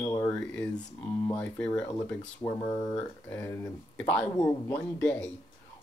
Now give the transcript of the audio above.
Miller is my favorite Olympic swimmer, and if I were one day